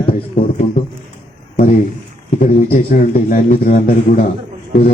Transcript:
చెప్పేసి కోరుకుంటూ, మరి ఇక్కడ విచ్చేసినటువంటి లయన్ మిత్రులందరూ కూడా.